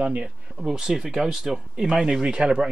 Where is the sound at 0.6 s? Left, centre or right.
Centre.